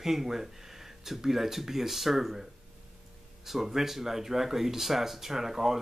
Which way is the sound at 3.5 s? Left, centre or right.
Centre.